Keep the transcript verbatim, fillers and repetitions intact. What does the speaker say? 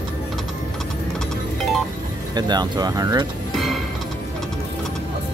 Get down to a hundred.